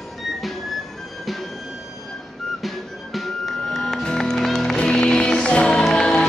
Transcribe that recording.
(no speech)